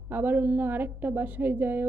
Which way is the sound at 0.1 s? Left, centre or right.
Right.